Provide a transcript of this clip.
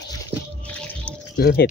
เห็ด